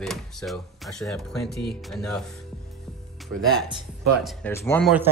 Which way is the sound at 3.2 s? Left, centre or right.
Centre.